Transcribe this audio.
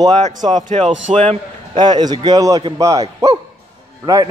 Black Softail Slim. That is a good looking bike. Woo! Right.